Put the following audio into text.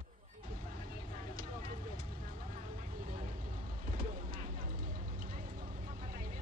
20 บาท ตัวคุณหยกนะคะมะพร้าวสีแดง ทำอะไรไม่